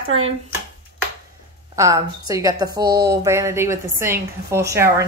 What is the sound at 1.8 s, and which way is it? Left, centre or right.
A woman's voice, centre.